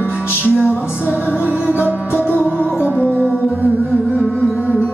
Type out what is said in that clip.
幸せだったと思う。